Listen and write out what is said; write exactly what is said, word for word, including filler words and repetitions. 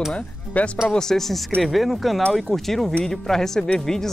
Né? Peço para você se inscrever no canal e curtir o vídeo para receber vídeos.